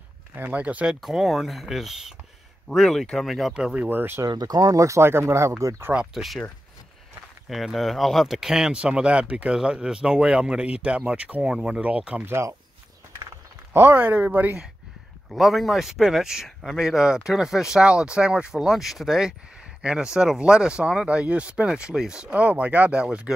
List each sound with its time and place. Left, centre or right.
0.3 s speech: right
1.0 s speech: centre
3.7 s speech: right
4.3 s speech: right
4.7 s speech: right
5.9 s speech: centre
7.4 s speech: centre
12.3 s speech: right
13.7 s speech: right
15.2 s speech: centre